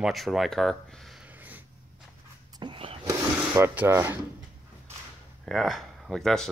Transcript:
Much for my car. But yeah, like that's